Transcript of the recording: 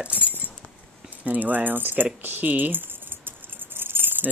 Anyway, let's get a key.